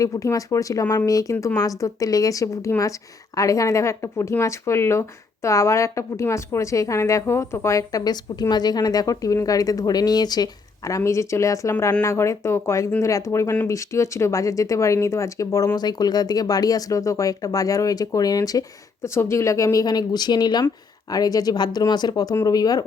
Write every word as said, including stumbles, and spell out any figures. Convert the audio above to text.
পুঁটি মাছ পড়েছিল, আমার মেয়ে কিন্তু মাছ ধরতে লেগেছে পুঁটি মাছ। আর এখানে দেখো একটা পুঁটি মাছ পড়লো, তো আবার একটা পুঁটি মাছ পড়েছে এখানে দেখো। তো কয়েকটা বেশ পুঁটি মাছ এখানে দেখো টিফিন গাড়িতে ধরে নিয়েছে। আর আমি যে চলে আসলাম রান্নাঘরে। তো কয়েকদিন ধরে এত পরিমাণে বৃষ্টি হচ্ছিলো, বাজার যেতে পারিনি। তো আজকে বড় মশাই কলকাতা থেকে বাড়ি আসলো, তো কয়েকটা বাজারও এই যে করে এনেছে। তো সবজিগুলোকে আমি এখানে গুছিয়ে নিলাম। আর এই যে আজকে ভাদ্র মাসের প্রথম রবিবার।